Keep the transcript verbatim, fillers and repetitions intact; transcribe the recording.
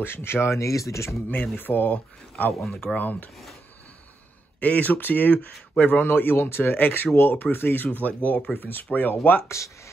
And shine. These are just mainly for out on the ground. It is up to you whether or not you want to extra waterproof these with like waterproofing spray or wax.